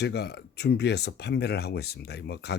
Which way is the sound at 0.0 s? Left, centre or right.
Left.